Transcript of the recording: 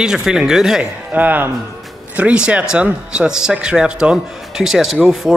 These are feeling good, hey. 3 sets in, so that's 6 reps done, 2 sets to go, 4